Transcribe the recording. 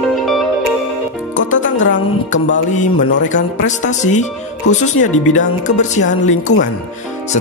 Kota Tangerang kembali menorehkan prestasi khususnya di bidang kebersihan lingkungan.